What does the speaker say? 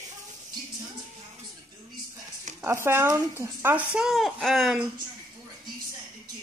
I saw.